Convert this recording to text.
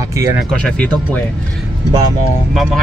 Aquí en el cochecito, pues vamos.